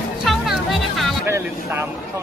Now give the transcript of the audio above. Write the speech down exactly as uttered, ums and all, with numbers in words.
ช่องน้องด้วยนะคะ ก็อย่าลืมติดตามช่อง